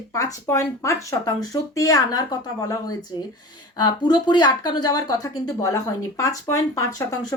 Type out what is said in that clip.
5.5%-তে আনার কথা বলা হয়েছে, পুরোপুরি আটকানো যাওয়ার কথা কিন্তু বলা হয়নি। 5.5%।